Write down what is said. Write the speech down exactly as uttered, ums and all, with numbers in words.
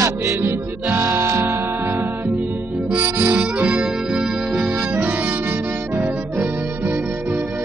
Felicidade.